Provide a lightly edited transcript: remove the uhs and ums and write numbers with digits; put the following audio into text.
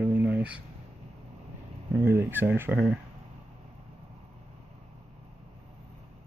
Really nice. I'm really excited for her.